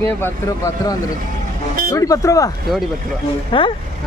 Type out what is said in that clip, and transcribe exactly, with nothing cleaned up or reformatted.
பத்து ரூபா பத்து ரூபா வந்துடும். ஜோடி பத்து ரூபா? ஜோடி பத்து ரூபா. ஆ.